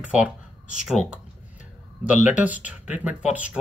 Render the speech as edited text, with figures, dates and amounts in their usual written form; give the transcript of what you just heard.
For stroke. The latest treatment for stroke.